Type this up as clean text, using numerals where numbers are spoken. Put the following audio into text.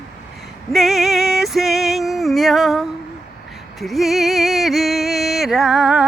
내 생명 드리리라.